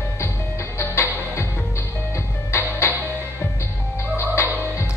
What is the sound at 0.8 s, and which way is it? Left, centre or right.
Music, left.